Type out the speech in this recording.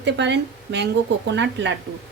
পারেন mango coconut laddu.